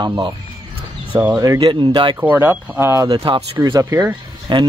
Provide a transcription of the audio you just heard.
Down low. So they're getting Dicored up, the top screws up here, and